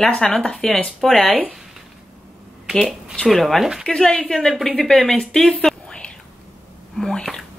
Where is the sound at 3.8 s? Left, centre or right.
Left.